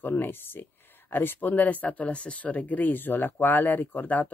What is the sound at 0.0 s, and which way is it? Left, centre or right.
Speech, left.